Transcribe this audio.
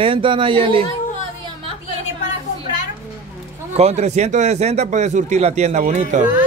Nayeli. Tiene para comprar. Con 360 puede surtir la tienda bonito.